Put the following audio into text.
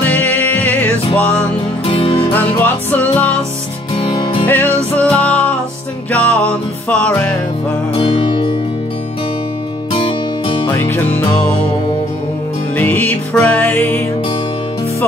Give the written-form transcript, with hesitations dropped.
Is won, and what's lost is lost and gone forever. I can only pray.